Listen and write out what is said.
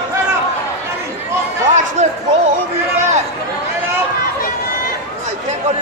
Crotch lift, roll over your back. You can't go.